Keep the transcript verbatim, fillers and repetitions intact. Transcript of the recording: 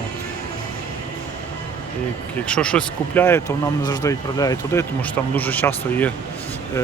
І якщо щось купляє, то вона мене завжди відправляє туди, тому що там дуже часто є.